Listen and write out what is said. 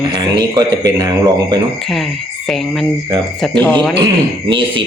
หางนี้ก็จะเป็นหางรองไปเนาะ ค่ะ แสงมัน ครับ สะท้อน มีสิท